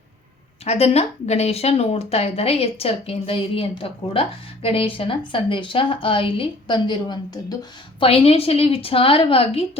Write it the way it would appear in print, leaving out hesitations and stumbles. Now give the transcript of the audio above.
ಅದನ್ನು ಗಣೇಶ ನೋಡ್ತಾ ಇದ್ದಾರೆ. ಎಚ್ಚರಿಕೆಯಿಂದ ಇರಿ ಅಂತ ಕೂಡ ಗಣೇಶನ ಸಂದೇಶ ಇಲ್ಲಿ ಬಂದಿರುವಂಥದ್ದು. ಫೈನಾನ್ಷಿಯಲಿ ವಿಚಾರವಾಗಿ.